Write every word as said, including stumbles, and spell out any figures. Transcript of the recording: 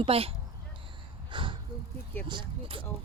ไป พี่เก็บนะพี่ก็เอา